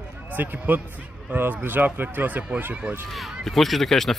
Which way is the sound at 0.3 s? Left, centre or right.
Right.